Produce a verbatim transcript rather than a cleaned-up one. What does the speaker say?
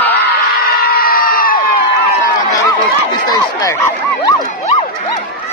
Isha भण्डारीको Krista is back.